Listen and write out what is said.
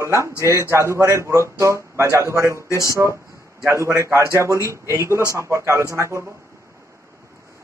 বললাম যে জাদুঘরের গুরুত্ব বা জাদুঘরের উদ্দেশ্য, জাদুঘরের কার্যাবলী, এইগুলো সম্পর্কে আলোচনা করব।